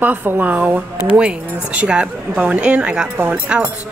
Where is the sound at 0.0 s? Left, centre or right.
Right.